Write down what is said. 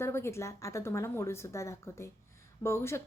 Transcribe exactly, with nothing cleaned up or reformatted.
तर बघितला, आता तुम्हाला मोडूनसुद्धा दाखवते. बघू शकता.